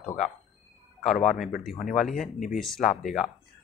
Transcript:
होगा। कारोबार में वृद्धि होने वाली है। निवेश लाभ देगा।